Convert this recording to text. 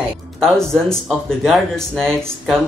Thousands of the garter snakes come